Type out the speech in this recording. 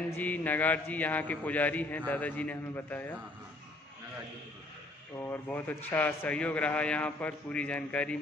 जी नगार जी यहाँ के पुजारी हैं, दादाजी ने हमें बताया। और बहुत अच्छा सहयोग रहा यहाँ पर, पूरी जानकारी।